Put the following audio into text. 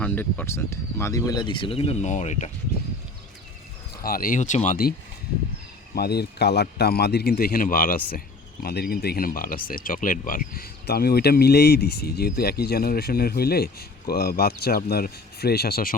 100%। মাদি বইলা দিছিল, কিন্তু নর এটা। আর এই হচ্ছে মাদি, মাদির কালারটা, মাদির কিন্তু এখানে বার আছে, মাদির কিন্তু এখানে বার আছে, চকলেট বার। তো আমি ওইটা মিলেই দিছি, যেহেতু একই জেনারেশনের হইলে বাচ্চা আপনার ফ্রেশ আসা।